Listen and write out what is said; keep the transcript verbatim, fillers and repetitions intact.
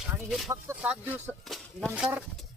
आणि हे फक्त सात दिवस नंतर.